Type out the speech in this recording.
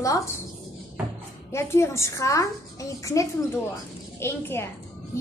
Blad. Je hebt hier een schaar en je knipt hem door. Eén keer.